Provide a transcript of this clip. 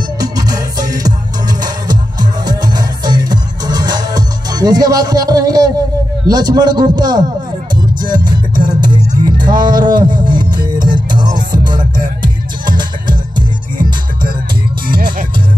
इसके बाद तैयार रहेंगे लक्ष्मण गुप्ता और।